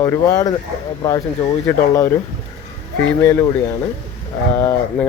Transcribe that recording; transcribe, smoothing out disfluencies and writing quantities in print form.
ഒരുപാട് പ്രാവശ്യം ചോദിച്ചിട്ടുള്ള ഒരു ഫീമെയിൽ കൂടിയാണ്.